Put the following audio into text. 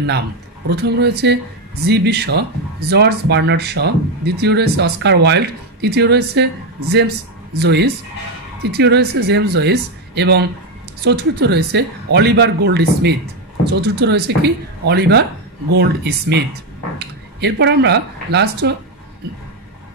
নাম। প্রথম রয়েছে জি.বি. শ, জর্জ বার্নার্ড শ, দ্বিতীয় রয়েছে অস্কার ওয়াইল্ড, তৃতীয় রয়েছে জেমস জয়েস, এবং চতুর্থ রয়েছে অলিভার গোল্ড স্মিথ। চতুর্থ রয়েছে কি? Oliver gold Smith. এরপর আমরা লাস্ট।